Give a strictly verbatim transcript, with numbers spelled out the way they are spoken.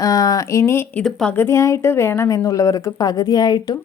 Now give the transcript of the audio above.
ഇനി ഇത് പകുതിയായിട്ട് വേണമെന്നുള്ളവർക്ക് പകുതിയായിട്ടും.